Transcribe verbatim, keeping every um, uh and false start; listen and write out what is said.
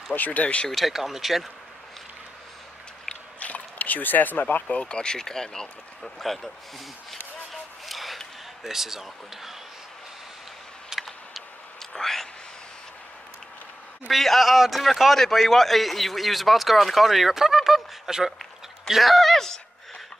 What should we do? Should we take it on the chin? Should we say something back? Oh god, she's getting out. Okay, look. This is awkward. Right. Be, I, I didn't record it, but he, he, he was about to go around the corner and he went, pum, pum, pum. I just went, yes!